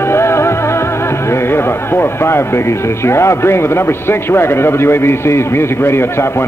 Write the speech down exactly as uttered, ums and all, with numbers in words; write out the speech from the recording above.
Yeah, he had about four or five biggies this year. Al Green with the number six record at W A B C's Music Radio Top one.